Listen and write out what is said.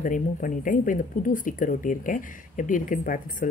அதை ரிமூவ் பண்ணிட்டேன். இப்போ இந்த புது ஸ்டிக்கர் ஒட்டியிருக்கேன். எப்படி இருக்குன்னு பார்த்துட்டு சொல்லுங்கள்.